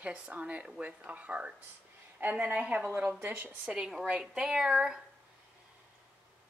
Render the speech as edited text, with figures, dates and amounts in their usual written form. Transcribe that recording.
Kiss on it with a heart. And then I have a little dish sitting right there.